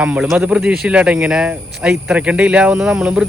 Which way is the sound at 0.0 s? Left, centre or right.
Centre.